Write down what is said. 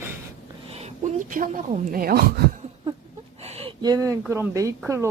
꽃잎이 하나가 없네요. 얘는 그럼 네잎클로버.